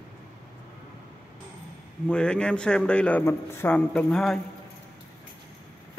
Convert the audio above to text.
Mời anh em xem đây là mặt sàn tầng 2.